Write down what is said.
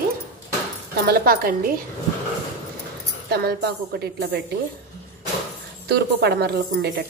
తమలపాకు అండి, తమలపాకు ఒకటి ఇట్లా పెట్టి తూర్పు పడమరలకు ఉండేటట్టు.